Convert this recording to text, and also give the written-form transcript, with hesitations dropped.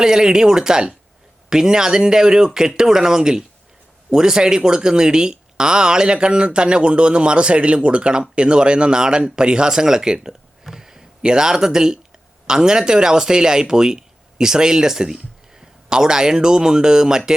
ചില ഇടി കൊടുത്താൽ പിന്നെ അതിന്റെ ഒരു കെട്ടുവിടണമെങ്കിൽ ഒരു സൈഡിൽ കൊടുക്കുന്ന ഇടി ആ ആളിനെ കണ്ണ് തന്നെ കൊണ്ടുവന്ന് മറു സൈഡിലും കൊടുക്കണം എന്ന് പറയുന്ന നാടൻ പരിഹാസങ്ങളൊക്കെ ഉണ്ട്. യഥാർത്ഥത്തിൽ അങ്ങനത്തെ ഒരു അവസ്ഥയിലായിപ്പോയി ഇസ്രയേലിന്റെ സ്ഥിതി. അവിടെ അയൺ ഡോമുണ്ട്, മറ്റേ.